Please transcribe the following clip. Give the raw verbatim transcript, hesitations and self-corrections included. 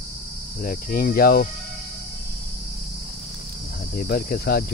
Latrine जाओ, labour के साथ।